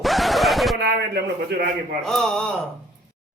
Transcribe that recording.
આગેવાન આવે એટલે હમણાં બધું રાગે પાડે. હા હા.